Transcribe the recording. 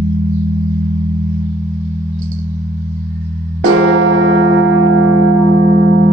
(no speech)